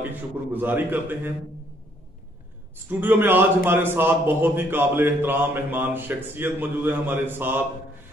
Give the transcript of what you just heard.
की शुक्रगुजारी करते हैं। स्टूडियो में आज हमारे साथ बहुत ही काबिल एहतराम मेहमान शख्सियत मौजूद है हमारे साथ।